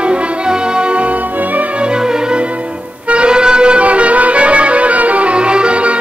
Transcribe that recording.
(no speech)